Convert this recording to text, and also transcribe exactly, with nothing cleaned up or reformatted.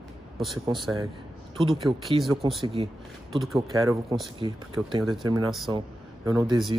Você consegue. Tudo que eu quis, eu consegui. Tudo que eu quero, eu vou conseguir, porque eu tenho determinação. Eu não desisto.